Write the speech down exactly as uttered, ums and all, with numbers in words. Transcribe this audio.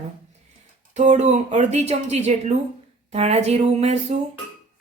થોડું અડધી ચમચી જેટલું ધાણા જીરું ઉમેરશું.